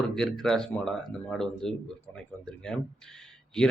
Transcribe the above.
ஒரு கிர் கிராஸ் மாடாக இந்த மாடு வந்து விற்பனைக்கு வந்துருங்க.